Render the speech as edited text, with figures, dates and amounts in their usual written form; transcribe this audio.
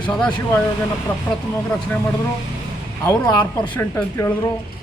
ಸದಾಶಿವ ಆಯೋಗನ ಪ್ರಪ್ರಥಮವಾಗಿ ರಚನೆ ಮಾಡಿದ್ರು. ಅವರು 6% ಅಂತ ಹೇಳಿದ್ರು.